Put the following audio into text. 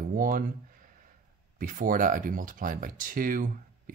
1. Before that, I'd be multiplying by 2.